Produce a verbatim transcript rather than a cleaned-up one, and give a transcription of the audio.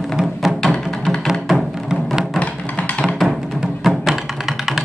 (no speech)